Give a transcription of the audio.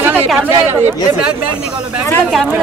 Camera.